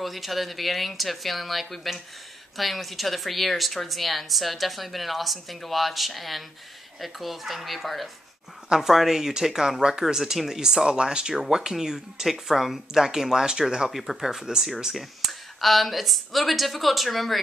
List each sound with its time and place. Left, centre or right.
0.0 s speech: centre
8.6 s speech: centre
10.9 s speech: right
13.8 s speech: centre
15.0 s speech: centre